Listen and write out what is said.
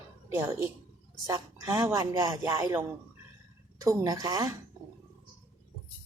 เดี๋ยวอีกสัก5 วันก็ย้ายลง ทุ่งนะคะ